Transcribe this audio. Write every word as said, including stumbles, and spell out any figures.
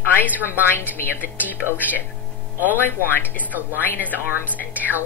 Eyes remind me of the deep ocean. All I want is to lie in his arms and tell.